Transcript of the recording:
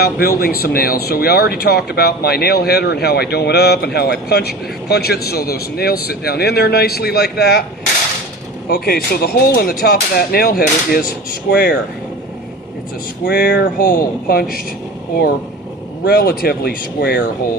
Building some nails. So we already talked about my nail header and how I dome it up and how I punch it so those nails sit down in there nicely like that. Okay, so the hole in the top of that nail header is square. It's a square hole, punched or relatively square hole.